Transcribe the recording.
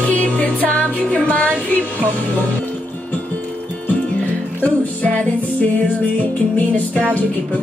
Keep your time, keep your mind, keep humble. Ooh, Seven Seals making me nostalgic. Keep.